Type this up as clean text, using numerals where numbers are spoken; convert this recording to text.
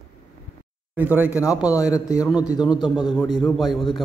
துறைக்கு 40,299 கோடி ரூபாய் ஒதுக்க.